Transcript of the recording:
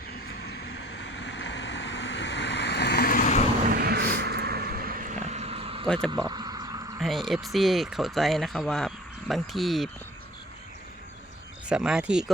ก็จะบอก ให้ FC เข้าใจนะคะว่าบางที สมาธิก็